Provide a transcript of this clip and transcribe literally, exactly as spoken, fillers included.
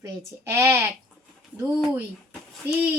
পেয়েছে। এক, দুই, তিন।